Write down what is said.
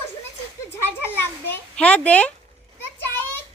শুনেছি একটু ঝাল ঝাল লাগবে। হ্যাঁ দে। তো চায়ে।